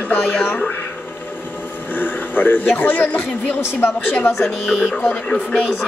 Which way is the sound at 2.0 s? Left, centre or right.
Left.